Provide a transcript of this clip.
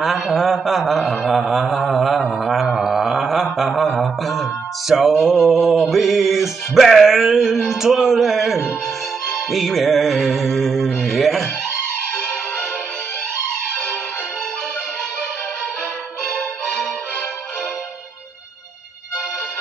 So bis.